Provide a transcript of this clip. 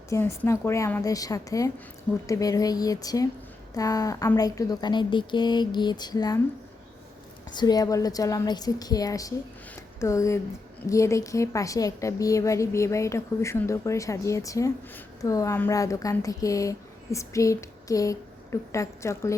Change না করে আমাদের সাথে ঘুরতে বের হয়ে গিয়েছে। তা আমরা একটু দোকানের দিকে গিয়েছিলাম। সুরিয়া বলল চলো আমরা কিছু খেয়ে আসি। তো গিয়ে দেখে পাশে একটা বিয়ে বাড়ি, বিয়ে বাড়িটা খুবই সুন্দর করে সাজিয়েছে। তো আমরা দোকান থেকে স্প্রিট, কেক, টুকটাক চকলেট।